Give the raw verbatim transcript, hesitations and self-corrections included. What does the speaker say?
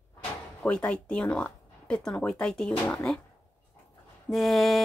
ご遺体っていうのは、ペットのご遺体っていうのはね。で、